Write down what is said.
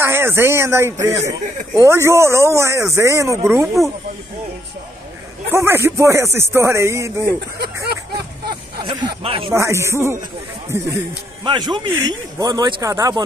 A resenha da imprensa. Hoje rolou uma resenha no grupo. Como é que foi essa história aí do Maju? Maju Mirim. Boa noite, Cadá. Boa